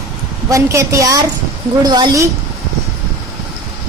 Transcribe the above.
बन के तैयार गुड़ वाली।